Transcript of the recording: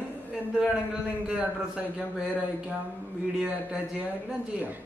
എന്ത് വേണമെങ്കിലും നിങ്ങൾക്ക് അഡ്രസ്സ് അയക്കാം, പേരയക്കാം, വീഡിയോ അറ്റാച്ച് ചെയ്യാം, എല്ലാം ചെയ്യാം.